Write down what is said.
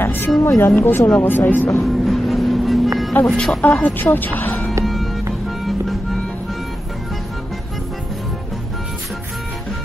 식물연구소라고 써있어. 아이고 추워. 아 추워 추워.